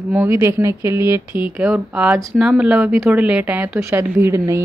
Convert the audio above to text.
Movie देखने के लिए ठीक है। और आज ना मतलब अभी थोड़े लेट आए हैं तो शायद भीड़ नहीं।